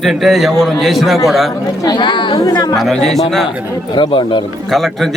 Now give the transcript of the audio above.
ఏంటంటే ఎవరు చేసినా కూడా మనం చేసినా కలెక్టర్.